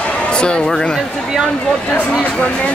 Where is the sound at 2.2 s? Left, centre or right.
Left.